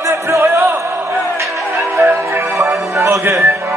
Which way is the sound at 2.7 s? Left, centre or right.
Right.